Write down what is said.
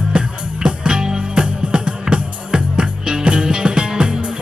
(no speech)